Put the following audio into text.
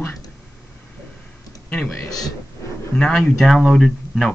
Anyways, now you downloaded, no,